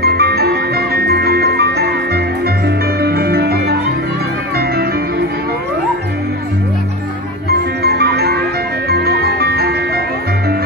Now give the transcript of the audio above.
(no speech)